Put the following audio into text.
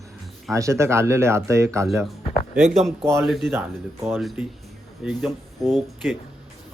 अशा तर खाल्लेलं आहे. आता हे खाल्लं, एकदम क्वालिटी झालेली, क्वालिटी एकदम ओके.